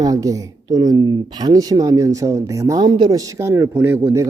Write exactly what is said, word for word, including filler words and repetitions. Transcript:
또는 방심하면서 내 마음대로 시간을 보내고 내가